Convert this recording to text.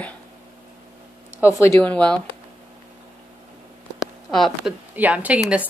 Hopefully doing well. But yeah, I'm taking this